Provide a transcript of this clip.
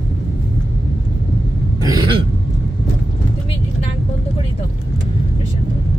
তুমি নাক বন্ধ করেই দাও, প্রেশার দাও।